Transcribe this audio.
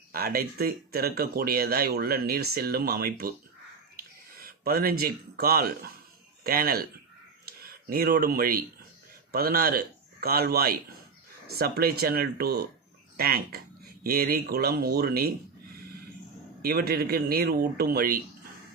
அடைத்து திறக்கக்கூடியதாய் உள்ள நீர் செல்லும் அமைப்பு. 15 கால், கேனல், நீரோடும் வழி. 16 கால்வாய், supply channel to tank, ஏரி, குளம், ஊருணி இவற்றிற்கு நீர் ஊட்டும் வழி.